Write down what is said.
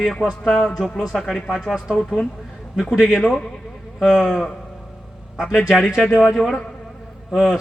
1 वाजता झोपलो, सकाळी 5 वाजता उठून मी कुठे गेलो, आपल्या जाडीच्या देवाजवळ.